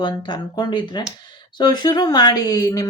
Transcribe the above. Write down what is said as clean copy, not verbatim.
ಅಂತ ಅಂದ್ಕೊಂಡಿದ್ರೆ, ಸೊ ಶುರು ಮಾಡಿ. ನಿಮ್ಮ.